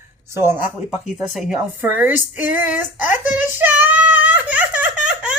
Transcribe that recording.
So, ang ako ipakita sa inyo, ang first is, eto na siya!